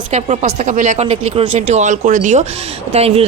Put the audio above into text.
Subscribe করে পাশ থাকা bell আইকনটা ক্লিক করে চ্যানেলটি অল করে দিও, তাই।